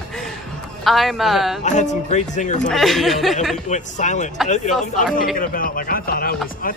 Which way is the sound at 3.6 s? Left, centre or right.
Left.